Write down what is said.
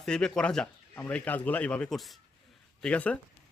সেভে করা যায় আমরা এই কাজগুলো এইভাবে করছি, ঠিক আছে।